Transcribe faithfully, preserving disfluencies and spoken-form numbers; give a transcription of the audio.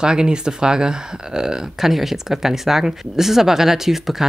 Frage, nächste Frage. Äh, kann ich euch jetzt gerade gar nicht sagen. Es ist aber relativ bekannt.